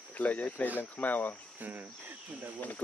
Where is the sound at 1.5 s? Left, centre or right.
Right.